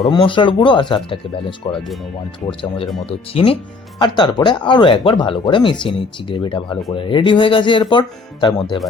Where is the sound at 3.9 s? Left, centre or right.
Centre.